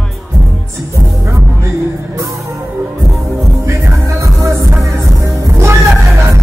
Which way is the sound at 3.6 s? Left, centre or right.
Right.